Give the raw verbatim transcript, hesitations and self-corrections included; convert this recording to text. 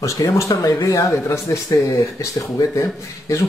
Os quería mostrar la idea detrás de este, este juguete. Es un